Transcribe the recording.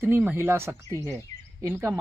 इतनी महिला शक्ति है, इनका।